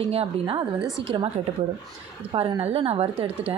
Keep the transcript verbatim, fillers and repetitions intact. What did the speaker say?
அப்படின்னா அது வந்து சீக்கிரமாக கெட்டு போயிடும். இது பாருங்கள், நல்லா நான் வறுத்து எடுத்துட்டேன்.